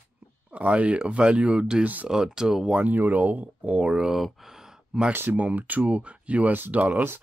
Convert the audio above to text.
I value this at €1 or maximum $2 US.